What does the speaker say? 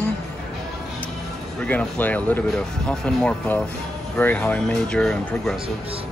We're gonna play a little bit of Huff and More Puff, very high major and progressives.